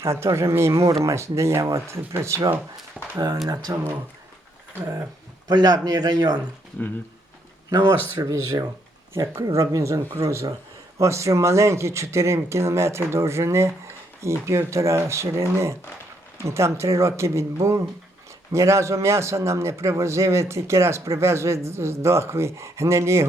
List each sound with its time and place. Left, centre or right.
0.0 s a man's voice: right
3.0 s a sound: right
3.7 s speech: right
4.7 s speech: right
5.5 s speech: right
8.2 s a man's voice: right